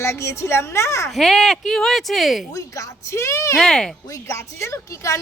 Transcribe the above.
লাগিয়েছিলাম না? হ্যাঁ, কি হয়েছে? ওই গাছে। হ্যাঁ। ওই গাছে যেন কি কাণ্ড।